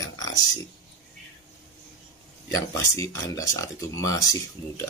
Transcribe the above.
Yang asik. Yang pasti Anda saat itu masih muda.